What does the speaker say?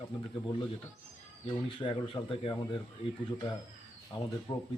আপনাদেরকে বললো যেটা, যে 1911 সাল থেকে আমাদের এই পুজোটা আমাদের।